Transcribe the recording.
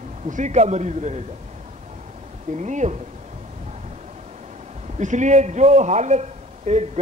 उसी का मरीज रहेगा। ये नियम है। इसलिए जो हालत एक।